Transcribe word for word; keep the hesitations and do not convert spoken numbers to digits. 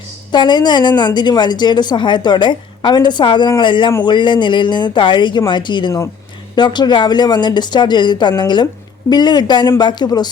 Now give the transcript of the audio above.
തലേന്ന് തന്നെ നന്ദിനി വനജയുടെ സഹായത്തോടെ അവന്റെ സാധനങ്ങളെല്ലാം മുകളിലെ നിലയിൽ നിന്ന് താഴേക്ക് മാറ്റിയിരുന്നു. ഡോക്ടർ രാവിലെ വന്ന് ഡിസ്ചാർജ് എഴുതി തന്നെങ്കിലും ബില്ല് കിട്ടാനും ബാക്കി.